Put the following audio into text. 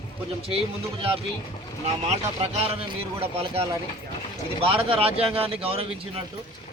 కొంచెం చేయి ముందుకు చాపి నా మాట ప్రకారమే మీరు కూడా పలకాలని, ఇది భారత రాజ్యాంగాన్ని గౌరవించినట్టు.